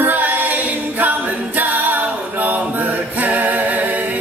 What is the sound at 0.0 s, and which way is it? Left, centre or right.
A capella, right.